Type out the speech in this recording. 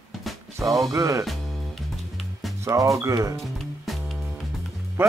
It's all good. It's all good.